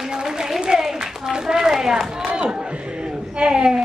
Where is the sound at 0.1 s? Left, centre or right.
Centre.